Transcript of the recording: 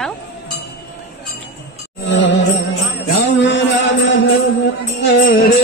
Ram Ram.